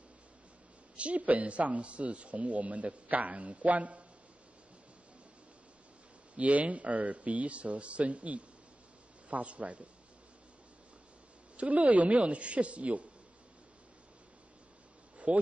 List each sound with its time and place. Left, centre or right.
0.9 s a man's voice: right
6.3 s a man's voice: right
11.5 s a man's voice: right
15.3 s a man's voice: right